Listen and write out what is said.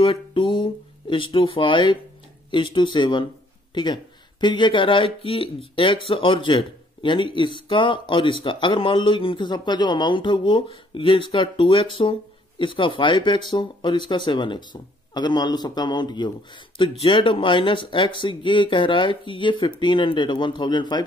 है 2:5:7, ठीक है। फिर ये कह रहा है कि x और z यानी इसका और इसका, अगर मान लो इनके सबका जो अमाउंट है वो ये इसका 2x हो, इसका 5x हो और इसका 7x हो, अगर मान लो सबका अमाउंट ये हो, तो z minus x ये कह रहा है कि ये 1500 1500।